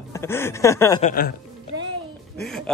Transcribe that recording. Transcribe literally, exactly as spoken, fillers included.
They.